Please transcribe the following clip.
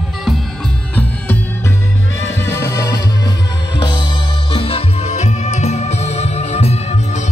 (no speech)